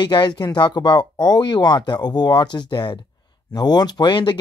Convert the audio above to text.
You guys can talk about all you want that Overwatch is dead. No one's playing the